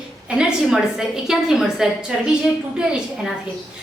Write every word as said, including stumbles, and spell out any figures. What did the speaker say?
Energy મળશે એ ક્યાંથી મળશે? ચરબી જે તૂટેલી છે એનાથી.